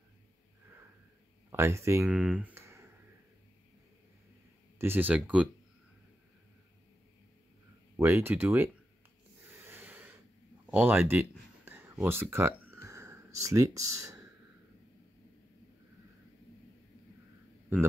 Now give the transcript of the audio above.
I think this is a good way to do it. All I did was to cut slits in the